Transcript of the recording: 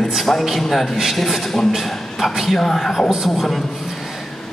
Zwei Kinder, die Stift und Papier heraussuchen.